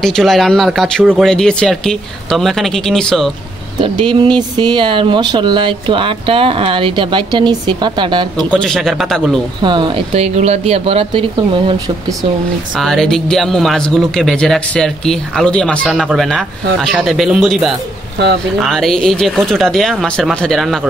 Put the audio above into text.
চুলায় রান্নার কাজ শুরু করে দিয়েছে আর কি। তো আম্মু এখানে কি কি নিছো? তো ডিম নিছি আর মশলা, একটু আটা, আর এটা বাইটা নিছি পাতাটা আর কি, কচু শাকের পাতাগুলো। হ্যাঁ, তো এগুলা দিয়ে বড়া তৈরি করবো এখন সবকিছু মিক্স। আর এদিক দিয়ে আম্মু মাছগুলোকে ভেজে রাখছে আর কি। আলু দিয়ে মাছ রান্না করবে না, আর সাথে বেলুম্বু দিবা। হ্যাঁ, আর এই যে কচুটা দিয়ে মাছের মাথা দিয়ে রান্না করবে।